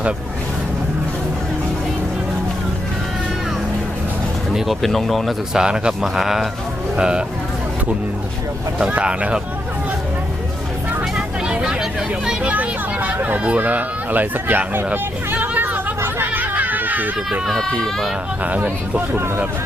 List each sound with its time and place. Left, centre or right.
4.5 s speech: centre
5.5 s speech: centre
6.9 s speech: centre
8.8 s speech: centre
11.4 s hubbub: centre; by 13.4 s right
13.4 s speech: right
15.3 s vehicle: right
16.0 s chatter: right
17.4 s speech: centre
18.4 s speech: right